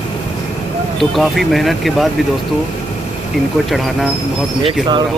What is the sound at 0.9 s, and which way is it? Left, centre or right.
Speech, centre.